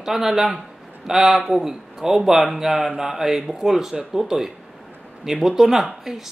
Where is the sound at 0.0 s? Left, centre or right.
Centre.